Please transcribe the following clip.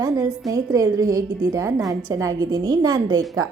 Channel. ಸ್ನೇಹಿತರೆ, ಎಲ್ಲರೂ ಹೇಗಿದ್ದೀರಾ? ನಾನು ಚೆನ್ನಾಗಿದ್ದೀನಿ. ನಾನು ರೇಖಾ.